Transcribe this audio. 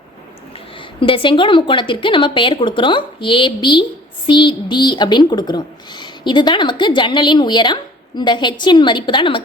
இந்த செங்கோண முக்கோணத்திற்கு நம்ம பெயர் கொடுக்குறோம், ABCD அப்படின்னு கொடுக்குறோம். இதுதான் நமக்கு ஜன்னலின் உயரம். இந்த ஹெச்சின் மதிப்பு தான் நமக்கு.